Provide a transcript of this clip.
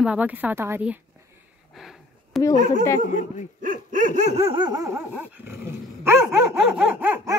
बाबा के साथ आ रही है, भी हो सकता है।